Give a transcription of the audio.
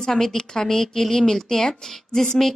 हमें दिखाने के लिए मिलते हैं, जिसमें।